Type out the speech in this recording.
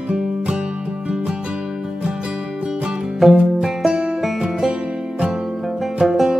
(no speech)